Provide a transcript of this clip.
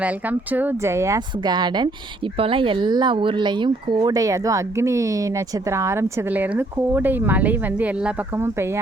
Welcome to Jaya's garden. இப்போல்லாம் எல்லா ஊர்லேயும் கோடை, அதுவும் அக்னி நட்சத்திரம் ஆரம்பித்ததுலேருந்து கோடை மழை வந்து எல்லா பக்கமும் பெய்ய